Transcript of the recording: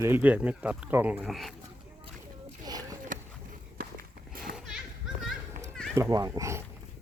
เรื่อยๆไม่ตัดกล้องนะครับ ระวัง